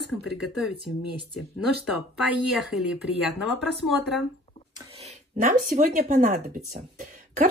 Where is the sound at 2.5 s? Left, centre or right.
Centre.